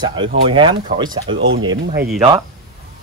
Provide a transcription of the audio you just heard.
Sợ hôi hám, khỏi sợ ô nhiễm hay gì đó.